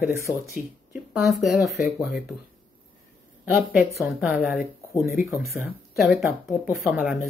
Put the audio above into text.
De sortir. Tu penses qu'elle va faire quoi avec toi? Elle va perdre son temps avec des conneries comme ça. Tu avais ta propre femme à la maison.